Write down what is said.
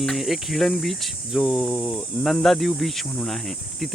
एक hidden beach जो नंदादीव beach म्हणून आहे तिथे.